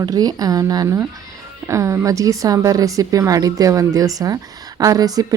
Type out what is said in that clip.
ನೋಡ್ರಿ, ನಾನು ಮಜ್ಜಿಗೆ ಸಾಂಬಾರು ರೆಸಿಪಿ ಮಾಡಿದ್ದೆ ಒಂದು ದಿವಸ. ಆ ರೆಸಿಪಿ.